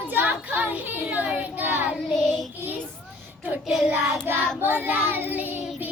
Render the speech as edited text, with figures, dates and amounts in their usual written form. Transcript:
যখন হিরোর গালে কিস, ঠোঁটে লাগাবো লালি।